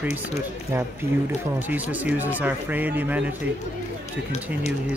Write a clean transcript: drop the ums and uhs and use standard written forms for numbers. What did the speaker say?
Priesthood. Yeah, beautiful. Jesus uses our frail humanity to continue his